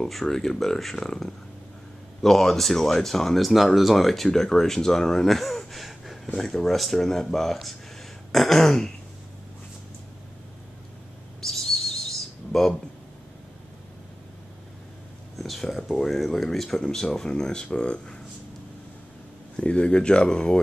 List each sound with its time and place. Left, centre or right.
0.0 s speech: centre
8.3 s throat clearing: centre
11.4 s bird: centre
15.3 s speech: centre
19.5 s speech: left